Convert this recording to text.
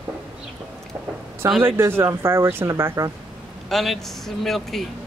Sounds like there's fireworks in the background. And it's milky.